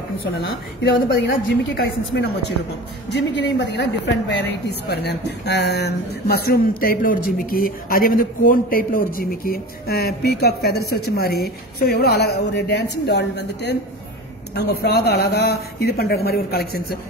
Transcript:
சொல்லலாம். இதை வந்து பார்த்தீங்கன்னா ஜிமிக்கி கலெக்ஷன்ஸுமே நம்ம வச்சிருக்கோம். ஜிமிக்கிலையும் பார்த்தீங்கன்னா டிஃப்ரெண்ட் வெரைட்டிஸ் பாருங்க. மஷ்ரூம் டைப்ல ஒரு ஜிமிக்கி, அதே வந்து கோன் டைப்ல ஒரு ஜிமிக்கி, பீகாக் ஃபெதர்ஸ் வச்ச மாதிரி. ஸோ எவ்வளோ அழகா ஒரு டான்சிங் டால் வந்துட்டு அவங்க ஃப்ராக் அழகா இது பண்ற மாதிரி ஒரு கலெக்ஷன்ஸ்.